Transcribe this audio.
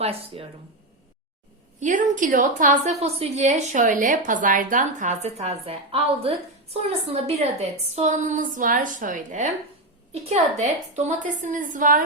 başlıyorum. Yarım kilo taze fasulye şöyle pazardan taze taze aldık. Sonrasında bir adet soğanımız var şöyle. 2 adet domatesimiz var.